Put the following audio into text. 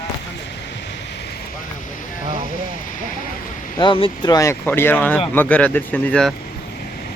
હા મિત્રો, અહીંયા ખોડિયારમાં મગરા દર્શન દીધા.